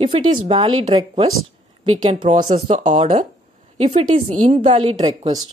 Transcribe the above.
If it is valid request, we can process the order. If it is invalid request,